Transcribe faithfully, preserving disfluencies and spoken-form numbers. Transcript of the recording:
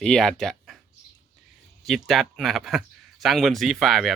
สีอาจจะ จิตจัดนะครับ สร้างบนสีฟ้าแบบ